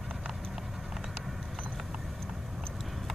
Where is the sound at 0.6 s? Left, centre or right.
Centre.